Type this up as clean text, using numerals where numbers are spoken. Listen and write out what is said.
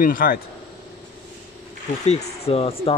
Height to fix the star.